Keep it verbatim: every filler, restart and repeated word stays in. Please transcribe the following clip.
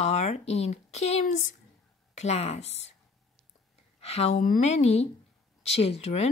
Are in Kim's class? How many children?